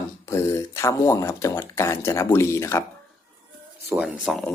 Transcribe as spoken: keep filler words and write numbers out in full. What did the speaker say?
ำเภอท่าม่วงนะครับ จังหวัดกาญจนบุรีนะครับ ส่วนสององค์